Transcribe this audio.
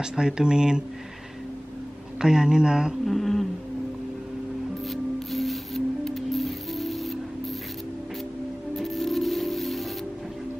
Tayo tumingin. Kayanin na.